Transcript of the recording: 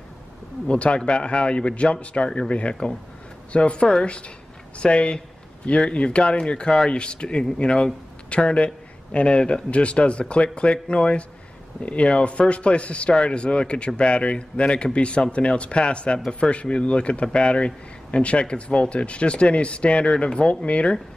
We'll talk about how you would jump start your vehicle. So first, say you've got in your car, you turned it, and it just does the click click noise. You know, first place to start is to look at your battery. Then it could be something else past that, but first we look at the battery and check its voltage. Just any standard voltmeter.